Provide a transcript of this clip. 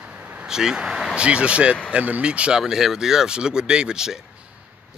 See, Jesus said, and the meek shall inherit the earth. So look what David said.